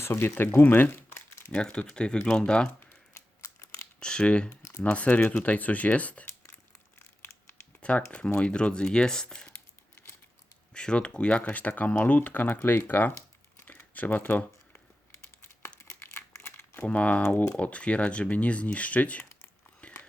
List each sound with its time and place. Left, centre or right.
0.0 s speech: left
1.5 s speech: centre
3.4 s crumpling: left
4.0 s speech: centre
7.8 s a sound: centre
8.1 s speech: centre
10.8 s speech: centre
13.6 s tearing: left
15.8 s crumpling: left
16.8 s speech: centre
17.2 s speech: left
17.6 s speech: centre
19.8 s a sound: centre